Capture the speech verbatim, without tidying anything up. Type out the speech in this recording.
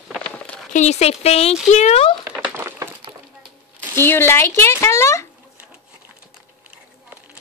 Can you say thank you? Do you like it, Ella?